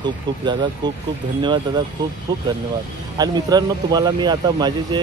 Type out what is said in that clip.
खूप खूप दादा, खूप खूप धन्यवाद दादा, खूप खूप धन्यवाद. आणि मित्रांनो, तुम्हाला मी आता माझे जे